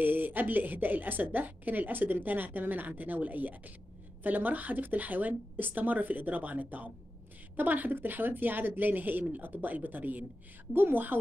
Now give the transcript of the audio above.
قبل إهداء الأسد ده كان الأسد امتنع تماما عن تناول أي أكل، فلما راح حديقة الحيوان استمر في الإضراب عن الطعام. طبعا حديقة الحيوان فيها عدد لا نهائي من الأطباء البيطريين، جم وحاولوا.